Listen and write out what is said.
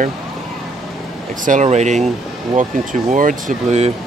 Accelerating, walking towards the blue.